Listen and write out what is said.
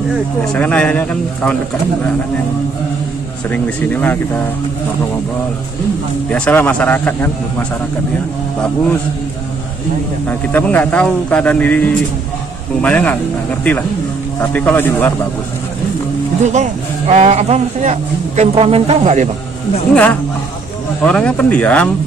Biasanya kan ayahnya kan kawan dekat juga kan, yang sering di sinilah kita ngobrol-ngobrol. Biasalah masyarakat kan, masyarakat dia bagus. Nah, kita pun nggak tahu keadaan di rumahnya, nggak ngerti lah. Tapi kalau di luar bagus. Itu Bang, apa maksudnya temperamental nggak dia, Bang? Enggak, orangnya pendiam.